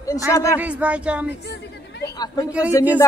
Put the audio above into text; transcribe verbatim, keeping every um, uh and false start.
इंशाअल्लाह। ٲسۍ بچیمٕتۍ۔ ज़मींदार।